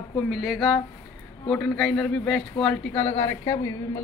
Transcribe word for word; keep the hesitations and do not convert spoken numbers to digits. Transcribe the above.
आपको मिलेगा। कॉटन का इनर भी बेस्ट क्वालिटी का लगा रखा है, अभी भी।